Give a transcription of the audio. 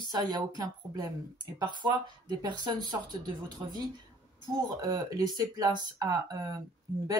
Ça, il n'y a aucun problème. Et parfois, des personnes sortent de votre vie pour laisser place à une belle